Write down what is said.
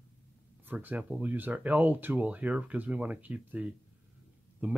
For example, we'll use our L tool here because we want to keep the